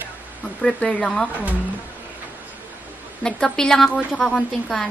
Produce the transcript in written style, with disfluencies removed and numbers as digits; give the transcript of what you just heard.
Mag-prepare lang ako. Nagkape lang ako tsaka konting kanin.